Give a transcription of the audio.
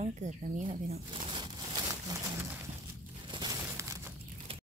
ลังเกิดก็มีค่ะพี่น้อง